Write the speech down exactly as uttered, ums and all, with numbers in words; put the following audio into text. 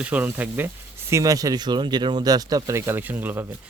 Showroom থাকবে সীমা sari showroom, যেটার মধ্যে আসতে আপনারা এই কালেকশনগুলো পাবেন।